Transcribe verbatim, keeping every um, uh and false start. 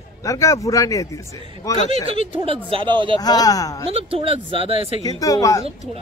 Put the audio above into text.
लड़का बुरा नहीं है दिल से, बहुत अच्छा है। कभी कभी थोड़ा ज्यादा हो जाता है, हाँ, हाँ। मतलब थोड़ा ज्यादा ऐसे ईगो, मतलब थोड़ा।